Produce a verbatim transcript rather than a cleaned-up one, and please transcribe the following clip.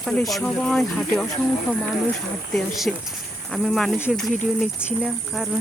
সকালে সবাই হাঁটে, অসংখ্য মানুষ হাঁটতে আসে। আমি মানুষের ভিডিও নিচ্ছি না, কারণ।